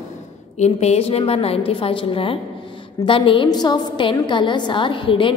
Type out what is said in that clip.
In page number 95, children, the names of 10 colors are hidden.